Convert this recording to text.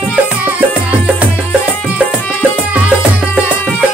(no speech)